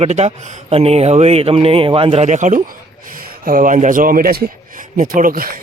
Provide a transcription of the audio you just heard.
કરતા. અને હવે તમને વાંદરા દેખાડું. હવે વાંદરા જોવા મળ્યા છે ને થોડોક.